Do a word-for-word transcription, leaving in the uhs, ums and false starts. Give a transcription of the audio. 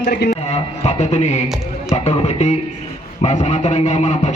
అందరికీ పద్ధతిని పక్కకు పెట్టి మన సనాతనంగా మన.